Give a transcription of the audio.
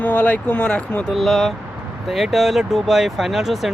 আলাইকুম রহমতুল্লাহ। তো এটা হলো দুবাই ফাইন্যান্সিয়াল।